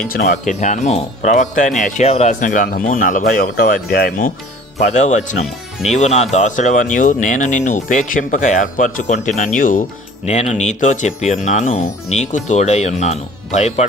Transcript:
వాక్య ధ్యానము ప్రవక్త అయిన యెషయా వ్రాసిన గ్రంథము 41వ అధ్యాయము 10వ వచనము. నీవు నా దాసుడవనియు నేను నిన్ను ఉపేక్షింపక ఏర్పరచుకొంటిననియు నేను నీతో చెప్పి ఉన్నాను, నీకు తోడై ఉన్నాను, భయపడ.